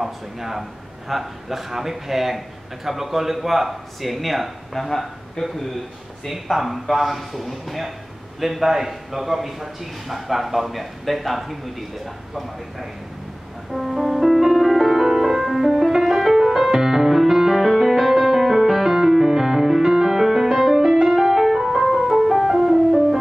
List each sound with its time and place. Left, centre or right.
0.0 s a man's voice: centre
5.4 s speech: left
6.5 s a man's voice: centre
13.7 s music: centre